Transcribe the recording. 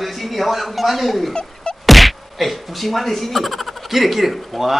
Sini, awak nak pergi mana ni? Eh, pusing mana sini? Kira, kira.